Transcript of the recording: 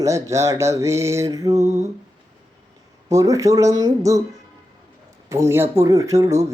జాడవేరు. పురుషులందు పుణ్యపురుషులు.